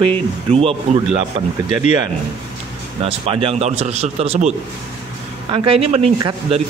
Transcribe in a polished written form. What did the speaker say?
28 kejadian. Nah, sepanjang tahun tersebut, angka ini meningkat dari